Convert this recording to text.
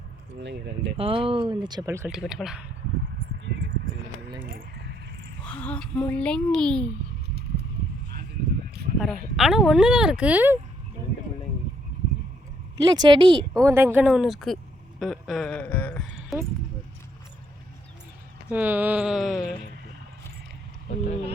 முள்ளங்கி ரெண்டு. ஓ, இந்த செப்பல் கழட்டி போட்டோம்லாம். முள்ளங்கி. முள்ளங்கி பரவாயில்ல. ஆனால் ஒன்று தான் இருக்குது. ரெண்டு முள்ளங்கி. இல்லை, செடி. ஓ, இந்த இங்கன ஒன்று இருக்குது. ம். ம்.